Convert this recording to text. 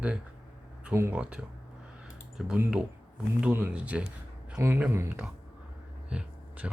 좋은 것 같아요. 이제 문도는 이제 혁명입니다. 예, 제가.